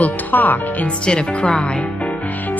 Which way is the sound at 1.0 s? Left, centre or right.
Centre.